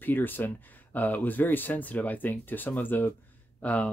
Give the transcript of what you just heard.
Peterson was very sensitive, I think, to some of the